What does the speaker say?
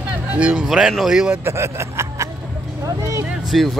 Sin freno iba. Sin freno.